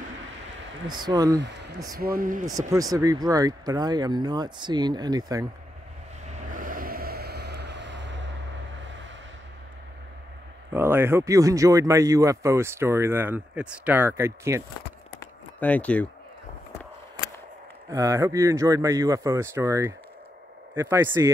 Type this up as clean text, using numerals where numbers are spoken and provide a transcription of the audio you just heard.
This one is supposed to be bright, but I am not seeing anything. Well, I hope you enjoyed my UFO story then. It's dark, I can't... Thank you. I hope you enjoyed my UFO story. If I see